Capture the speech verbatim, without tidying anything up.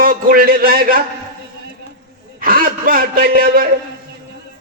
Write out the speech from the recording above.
কুললে জায়গা, হাত পা টাইনা যায়।